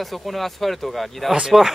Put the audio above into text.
そこのアスファルトが2段目。